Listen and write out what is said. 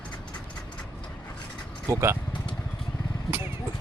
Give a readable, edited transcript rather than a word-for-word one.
পোকা।